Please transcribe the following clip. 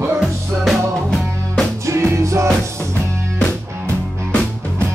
Personal Jesus.